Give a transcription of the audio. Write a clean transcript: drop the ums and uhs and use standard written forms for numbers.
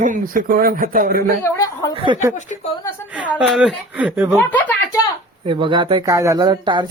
सुखमय वातावरण आहे. एवढ्या हलकटल्या गोष्टी करून असेल ना. अरे, हे बघ. हे बघा, आता काय झालं, टार्च.